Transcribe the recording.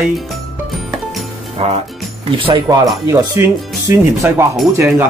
啊，醃西瓜啦，呢個酸酸甜西瓜好正㗎。